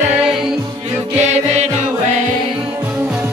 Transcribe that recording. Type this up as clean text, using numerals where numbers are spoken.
You gave it away.